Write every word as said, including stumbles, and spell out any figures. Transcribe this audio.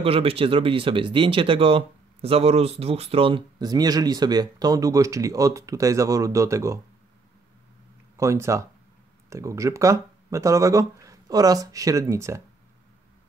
Żebyście zrobili sobie zdjęcie tego zaworu z dwóch stron, zmierzyli sobie tą długość, czyli od tutaj zaworu do tego końca tego grzybka metalowego oraz średnicę.